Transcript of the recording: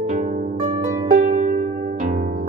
(no speech)